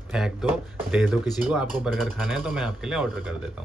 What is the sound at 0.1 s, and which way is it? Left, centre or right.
Speech, centre.